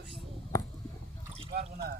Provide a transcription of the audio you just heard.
পারবো না।